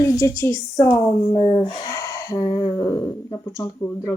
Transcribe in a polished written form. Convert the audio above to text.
Dzieci są na początku drogi.